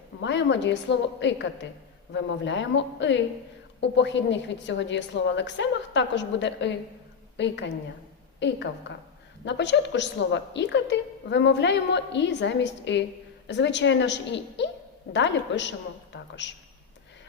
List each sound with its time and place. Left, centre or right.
0.2 s a woman's voice: left